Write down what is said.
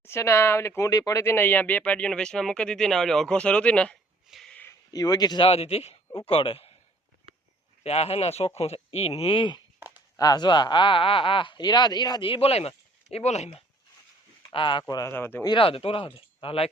છે ને આ ઓલી કુંડી પડી હતી ને, અહીંયા બે પાડીઓને વચમાં મૂકી દીધી ને, ઓલી અઘોસર હતી ને એ ઓગીઠ જવા દીધી ઉકળે. ત્યાં હે ને ચોખ્ખું છે ઈ ની. આ જો આ આ આ આ ઈ રાહ દે, ઈ રાહ દે, ઈ બોલાયમાં, ઈ બોલાયમાં. આ કોરા જવા દે, ઈ રાહ દે, તું રાહ દે. હા લાઈક.